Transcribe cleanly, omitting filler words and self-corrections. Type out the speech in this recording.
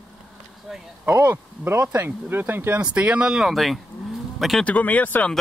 Ja, bra tänkt. Du tänker en sten eller någonting. Den kan ju inte gå mer sönder.